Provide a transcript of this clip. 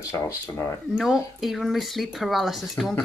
House tonight. No, even my sleep paralysis don't.